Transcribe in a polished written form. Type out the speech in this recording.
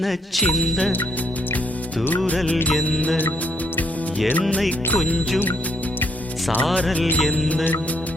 சின்ன தூறல் என்ன, என்னை கொஞ்சும் சாரல் என்ன?